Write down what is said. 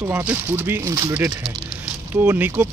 तो वहाँ पे फूड भी इंक्लूडेड है। तो निको।